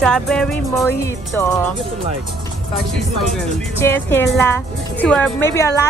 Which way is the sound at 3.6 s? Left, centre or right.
Centre.